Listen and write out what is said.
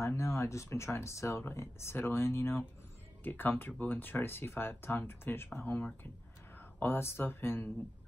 Now I've just been trying to settle in, you know, get comfortable and try to see if I have time to finish my homework and all that stuff. And